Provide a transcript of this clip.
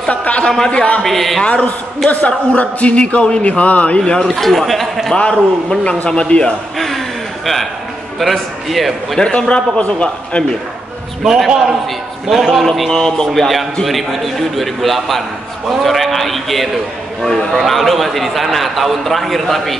Tekak sama dia harus besar urat sini kau ini, ha, ini harus kuat. Baru menang sama dia. Nah, terus iya pokoknya. Dari tahun berapa kau suka MU? Sebenarnya baru sih. Sebenarnya Belum ngomong dia, sejak anjing. 2007 2008 sponsornya AIG tuh. Oh iya. Ronaldo masih di sana tahun terakhir tapi.